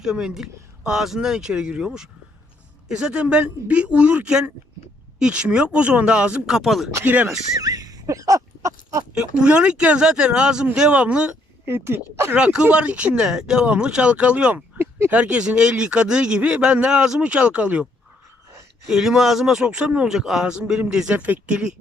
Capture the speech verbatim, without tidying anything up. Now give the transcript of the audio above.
Mendil ağzından içeri giriyormuş. E zaten ben bir uyurken içmiyorum. O zaman da ağzım kapalı. Giremez. E uyanıkken zaten ağzım devamlı Etil. Rakı var içinde. Devamlı çalkalıyorum. Herkesin el yıkadığı gibi ben de ağzımı çalkalıyorum. Elimi ağzıma soksam ne olacak? Ağzım benim dezenfekteli.